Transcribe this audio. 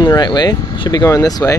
The right way. Should be going this way.